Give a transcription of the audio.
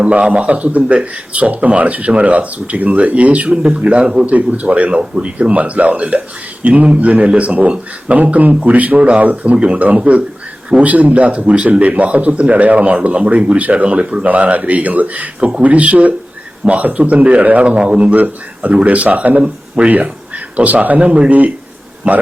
ആ മഹത്വത്തിന്റെ സ്വപ്നമാണ് ശിഷ്യന്മാരെ കാത്തു സൂക്ഷിക്കുന്നത്. യേശുവിന്റെ പീഡാനുഭവത്തെക്കുറിച്ച് പറയുന്നവർക്ക് ഒരിക്കലും മനസ്സിലാവുന്നില്ല. ഇന്നും ഇത് തന്നെയല്ലേ സംഭവം. നമുക്കും കുരിശിനോട് ആഭിമുഖ്യമുണ്ട്. നമുക്ക് ക്രൂശിതനില്ലാത്ത കുരിശല്ലേ മഹത്വത്തിന്റെ അടയാളമാണല്ലോ നമ്മുടെയും കുരിശായിട്ട് നമ്മൾ എപ്പോഴും കാണാൻ ആഗ്രഹിക്കുന്നത്. ഇപ്പൊ കുരിശ് മഹത്വത്തിന്റെ അടയാളമാകുന്നത് അതിലൂടെ സഹനം വഴിയാണ്. അപ്പോൾ സഹനം വഴി.